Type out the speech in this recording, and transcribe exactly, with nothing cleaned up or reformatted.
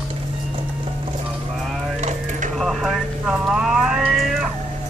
Alive! It's alive!